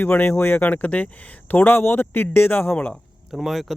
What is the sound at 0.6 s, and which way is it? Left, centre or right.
Speech, left.